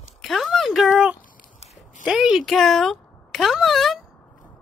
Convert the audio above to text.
Come on, girl. There you go. Come on.